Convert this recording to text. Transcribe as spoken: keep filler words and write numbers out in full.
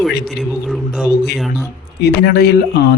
വഴിത്തിരിവുകൾ ഉണ്ടാവുകയാണ്. ഇതിനിടയിൽ.